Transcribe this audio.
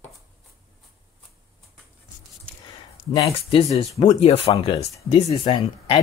Next, this is wood ear fungus. This is an